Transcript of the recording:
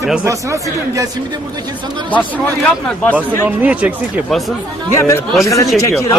Yazık. Basına söylüyorum, gelsin bir de buradaki insanları Basın onu yapmaz. Basın onu niye çeksin ki? Basın Niye polisi çekiyor.